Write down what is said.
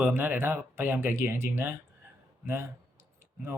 นะแต่ถ้าพยายามไกล่เกลี่ยจริงๆนะ